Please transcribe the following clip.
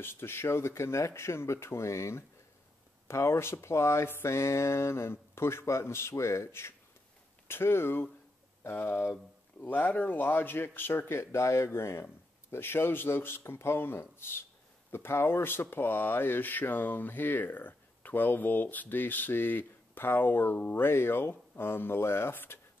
Is to show the connection between power supply, fan, and push button switch to a ladder logic circuit diagram that shows those components. The power supply is shown here, 12 volts DC power rail on the left.